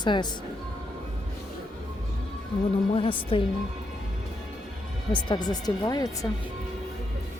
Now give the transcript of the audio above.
XS. Воно мега стильне. Ось так застібається.